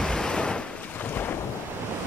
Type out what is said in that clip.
(no speech)